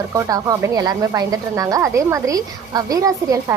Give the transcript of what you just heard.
Work out ஆகும் அப்படின்னு எல்லாருமே பயந்துட்டு இருந்தாங்க. அதே மாதிரி வீரா சீரியல்.